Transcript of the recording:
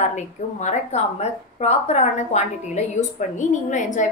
கார்லிக்கும் மறக்காமல் ப்ராப்பரான குவான்டிட்டியில் யூஸ் பண்ணி நீங்களும் என்ஜாய்.